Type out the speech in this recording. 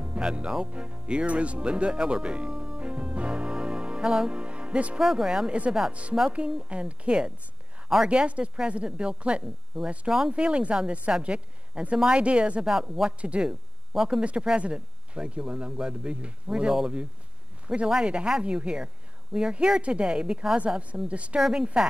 And now, here is Linda Ellerbee. Hello. This program is about smoking and kids. Our guest is President Bill Clinton, who has strong feelings on this subject and some ideas about what to do. Welcome, Mr. President. Thank you, Linda. I'm glad to be here with all of you. We're delighted to have you here. We are here today because of some disturbing facts.